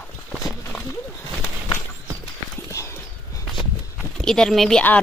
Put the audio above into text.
इधर में भी आ।